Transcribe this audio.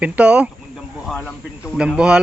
Pinto oh. Kung dambuhalang pinto. Dambuhala.